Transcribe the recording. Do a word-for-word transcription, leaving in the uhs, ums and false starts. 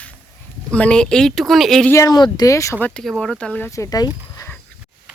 মানে এইটুকুন এরিয়ার মধ্যে সবার থেকে বড় তাল গাছ এটাই।